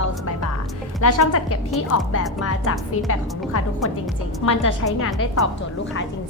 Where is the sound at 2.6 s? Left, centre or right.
Left.